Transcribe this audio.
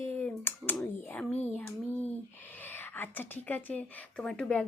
Yummy yummy. আচ্ছা ঠিক আছে, তোমার একটু ব্যাগ।